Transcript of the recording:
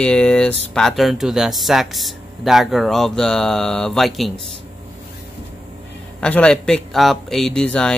Is patterned to the Seax dagger of the Vikings. Actually, I picked up a design.